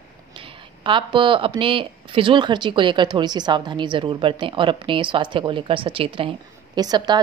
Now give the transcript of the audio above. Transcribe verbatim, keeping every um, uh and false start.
आप अपने फिजूल खर्ची को लेकर थोड़ी सी सावधानी ज़रूर बरतें और अपने स्वास्थ्य को लेकर सचेत रहें। इस सप्ताह।